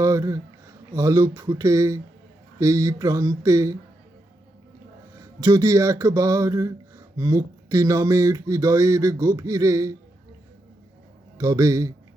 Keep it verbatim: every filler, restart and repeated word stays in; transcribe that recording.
আলো ফুটে এই প্রান্তে, যদি একবার মুক্তি নামে হৃদয়ের গভীরে, তবে।